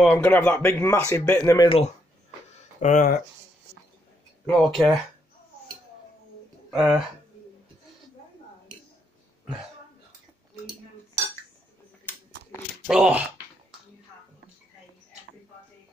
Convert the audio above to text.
I'm going to have that big massive bit in the middle. Alright. Okay. Oh.